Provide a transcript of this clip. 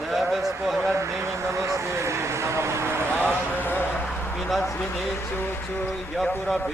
Небес поглянь нині милостивий на моління наше, і на дзвіницю цю, яку раби.